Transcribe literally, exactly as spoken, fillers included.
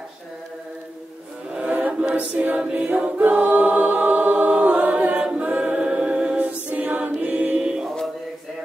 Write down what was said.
Have mercy on me, O God, have mercy on me. All of the examples.